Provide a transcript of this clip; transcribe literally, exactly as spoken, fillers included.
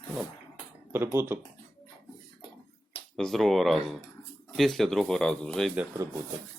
Ну, прибуток з другого разу. Після другого разу вже йде прибуток.